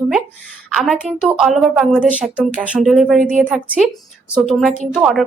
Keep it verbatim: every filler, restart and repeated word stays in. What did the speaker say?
আমরা কিন্তু all over Bangladesh একদম cash on delivery দিয়ে থাকছি। সো তোমরা কিন্তু অর্ডার।